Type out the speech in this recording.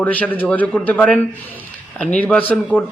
বোর্ডের সাথে যোগাযোগ করতে পারেন। আর নির্বাচন করতে।